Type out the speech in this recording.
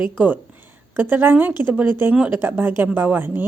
Berikut. Keterangan kita boleh tengok dekat bahagian bawah ni.